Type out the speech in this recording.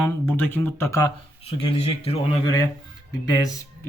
Buradaki mutlaka su gelecektir. Ona göre bir bez,